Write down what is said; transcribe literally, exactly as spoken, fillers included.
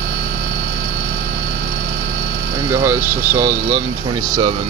I think the highest I saw is eleven twenty-seven.